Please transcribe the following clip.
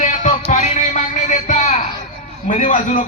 तो पानी नहीं मांगने देता. मध्ये वाजू नको.